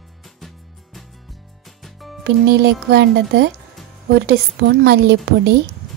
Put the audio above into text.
പിന്നെ ഇതിലേക്ക് വേണ്ടത് 1 ടീസ്പൂൺ മല്ലിപ്പൊടി.